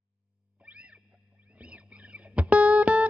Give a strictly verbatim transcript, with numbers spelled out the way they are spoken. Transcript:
(no speech)